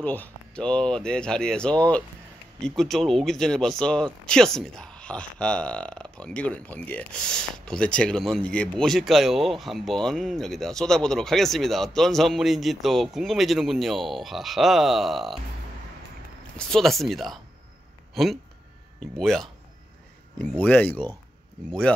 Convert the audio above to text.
저 내 자리에서 입구 쪽으로 오기 전에 벌써 튀었습니다. 하하, 번개. 그러니 번개. 도대체 그러면 이게 무엇일까요? 한번 여기다 쏟아보도록 하겠습니다. 어떤 선물인지 또 궁금해지는군요. 하하, 쏟았습니다. 응? 이 뭐야? 이 뭐야 이거? 이 뭐야?